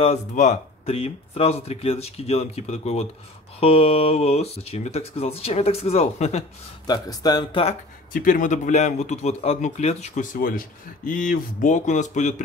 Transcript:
Раз, два, три. Сразу три клеточки делаем типа такой вот хвост. Зачем я так сказал? Зачем я так сказал? Так, ставим так. Теперь мы добавляем вот тут вот одну клеточку всего лишь. И в бок у нас пойдет.